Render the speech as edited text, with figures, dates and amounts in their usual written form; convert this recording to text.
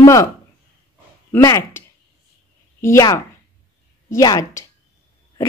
म, मॅट. या, याट.